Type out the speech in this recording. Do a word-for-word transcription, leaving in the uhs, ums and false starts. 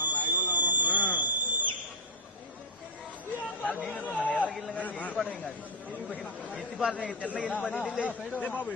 ఎత్తిపారడం తిన్నగా వెళ్ళిపోయి.